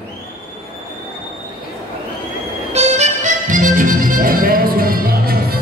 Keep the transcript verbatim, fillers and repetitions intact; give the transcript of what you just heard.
A todos sus manos.